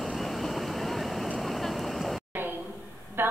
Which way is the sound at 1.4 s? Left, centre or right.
Centre.